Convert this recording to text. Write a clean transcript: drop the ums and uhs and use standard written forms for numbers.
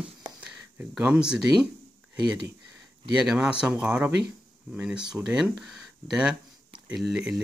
ال gums دي هي دي يا جماعة صمغ عربي من السودان. ده اللي.